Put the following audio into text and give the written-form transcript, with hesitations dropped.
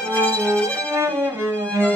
(no speech)